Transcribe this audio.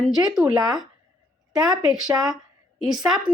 म्हणजे तुला त्यापेक्षा इसापनी.